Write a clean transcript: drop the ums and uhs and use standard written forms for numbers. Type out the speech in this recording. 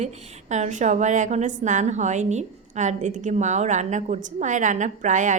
কারণ সবার এখনও স্নান হয়নি। আর এদিকে মাও রান্না করছে, মায়ের রান্না প্রায়।